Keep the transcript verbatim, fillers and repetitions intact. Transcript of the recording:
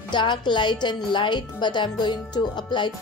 Dark, light and light, but I'm going to apply